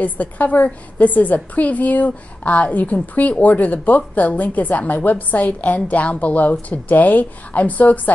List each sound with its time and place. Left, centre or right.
0.0 s a woman's voice: left